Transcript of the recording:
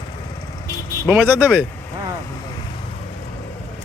বোমাচার দেবে? হ্যাঁ।